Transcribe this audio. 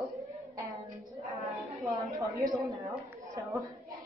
And well, I'm 12 years old now, so.